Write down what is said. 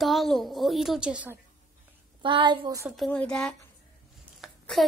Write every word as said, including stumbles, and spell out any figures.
dollar or either just like five or something like that.